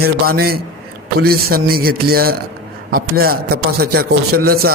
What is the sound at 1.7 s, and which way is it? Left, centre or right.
A man's voice, right.